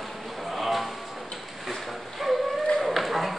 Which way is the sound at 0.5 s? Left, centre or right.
Centre.